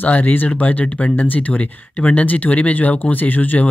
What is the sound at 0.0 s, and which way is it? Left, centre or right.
Speech, left.